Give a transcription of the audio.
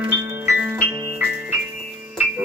(no speech)